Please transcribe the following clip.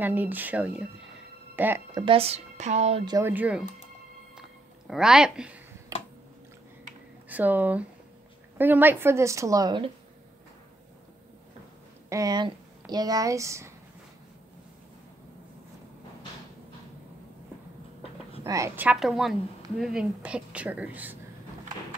I need to show you. That your best pal, Joey Drew. Alright. So we're gonna wait for this to load. And yeah, guys. Alright, chapter 1, moving pictures.